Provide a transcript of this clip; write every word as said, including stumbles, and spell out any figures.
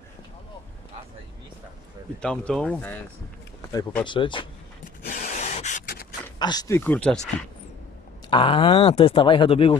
I tamtą. Daj popatrzeć. Aż ty kurczaczki. A, to jest ta wajcha do biegów.